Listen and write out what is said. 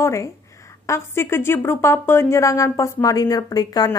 Sore, aksi keji berupa penyerangan pos marinir perikanan.